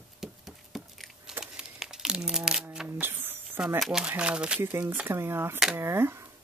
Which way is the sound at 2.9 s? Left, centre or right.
Right.